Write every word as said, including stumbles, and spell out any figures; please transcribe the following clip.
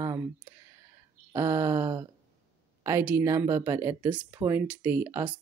Um, uh, I D number, but at this point they ask.